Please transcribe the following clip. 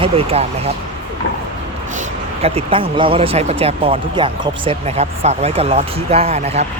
ให้บริการนะครับ การติดตั้งของเราก็จะใช้ประแจปอนทุกอย่างครบเซตนะครับ ฝากไว้กับล้อทีด้านะครับ